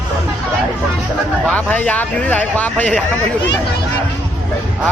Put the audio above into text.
ความพยายามอยู่ที่ไหนความพยายามก็อยู่ที่ไหน